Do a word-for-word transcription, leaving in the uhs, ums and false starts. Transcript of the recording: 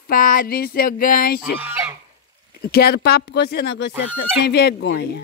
Safado, seu gancho. Quero papo com você não, que você tá sem vergonha.